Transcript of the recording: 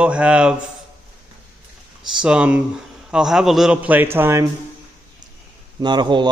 I'll have a little playtime, not a whole